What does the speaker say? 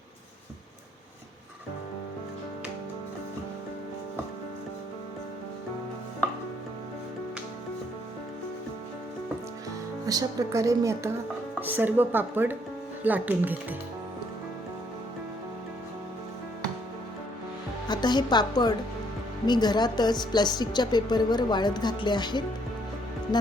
अशा प्रकारे मी आता सर्व पापड लाटून घेते. आता हे पापड मी घरातच प्लास्टिकच्या पेपरवर वाळत घातले आहेत.